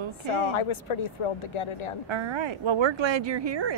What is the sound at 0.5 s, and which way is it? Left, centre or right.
A woman's voice, left.